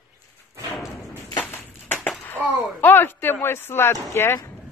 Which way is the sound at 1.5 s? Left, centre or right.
Left.